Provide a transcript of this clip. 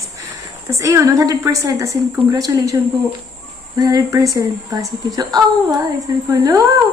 Tapos ayun, 100%. As in, congratulations po. 100% positive. So, oh my! Sabi ko, hello!